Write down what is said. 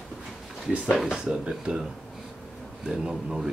This side is better. Then no red.